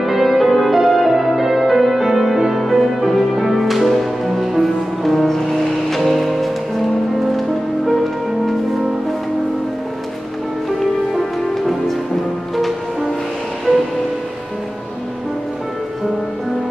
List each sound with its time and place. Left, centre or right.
0.0 s music: centre
10.8 s music: centre